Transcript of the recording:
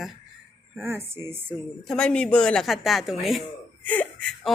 540ทำไมมีเบอร์ล่ะคะตาตรงนี้